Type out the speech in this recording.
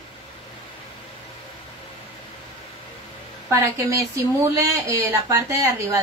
Para que me simule la parte de arriba.